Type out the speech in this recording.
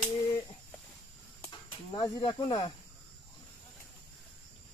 Nazira Kona.